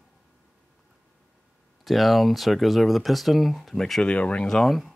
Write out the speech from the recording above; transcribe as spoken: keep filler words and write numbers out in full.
Down so it goes over the piston to make sure the O-ring's on.